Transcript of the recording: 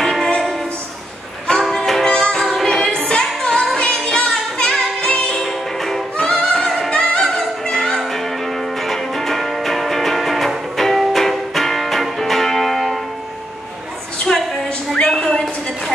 Hopping around in a circle with your family on the ground. That's the short version. I don't go into the